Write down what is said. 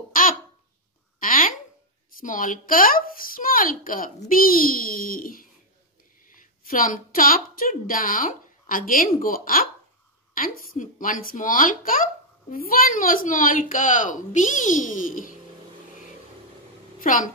Up and small curve, small curve, B. From top to down, again go up and one small curve, one more small curve, B. From